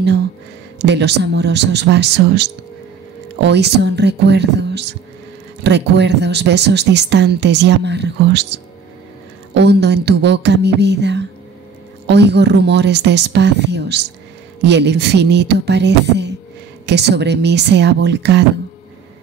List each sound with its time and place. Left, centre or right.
0.7 s speech: right